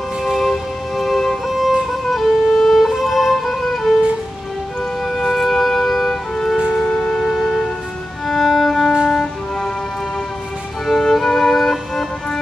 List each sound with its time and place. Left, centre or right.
0.2 s music: centre
1.5 s violin: centre
5.0 s music: centre
7.2 s music: centre
8.5 s violin: centre
9.1 s music: centre
10.9 s music: centre